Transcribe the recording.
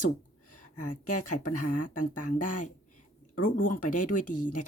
สุข แก้ไขปัญหาต่างๆได้ ลุล่วงไปได้ด้วยดีนะคะ